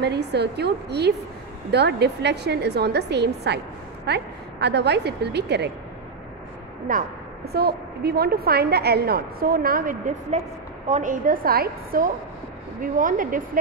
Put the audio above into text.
Circuit if the deflection is on the same side, right? Otherwise it will be correct. Now, so we want to find the L naught. So now it deflects on either side. So we want the